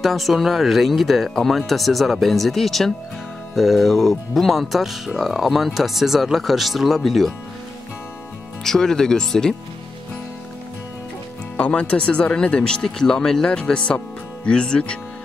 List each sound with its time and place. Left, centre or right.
0.0 s speech: centre
8.6 s speech: centre
11.5 s speech: left